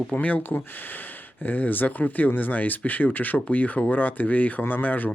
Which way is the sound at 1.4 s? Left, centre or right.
Left.